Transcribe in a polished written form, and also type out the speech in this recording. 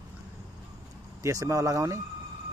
त्यसैमा लगाउने।